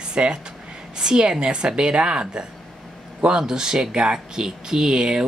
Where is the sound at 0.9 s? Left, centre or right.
Centre.